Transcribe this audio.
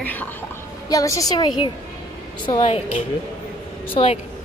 Yeah, let's just sit right here. So like.